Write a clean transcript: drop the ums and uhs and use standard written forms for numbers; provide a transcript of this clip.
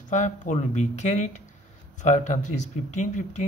5, 4 will be carried. 5 times 3 is 15, 15.